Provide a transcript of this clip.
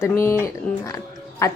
तर मी.